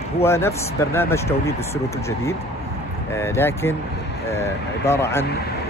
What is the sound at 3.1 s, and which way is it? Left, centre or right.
Speech, centre.